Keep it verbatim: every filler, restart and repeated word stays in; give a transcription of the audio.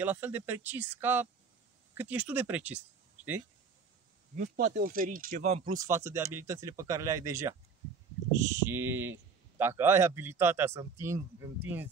E la fel de precis ca cât ești tu de precis, știi? Nu-ți poate oferi ceva în plus față de abilitățile pe care le ai deja. Și dacă ai abilitatea să întinzi, întinzi.